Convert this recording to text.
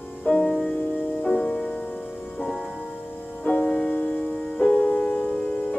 (no speech)